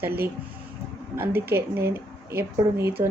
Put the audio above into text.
తల్లి. అందుకే నేను ఎప్పుడు నీతో.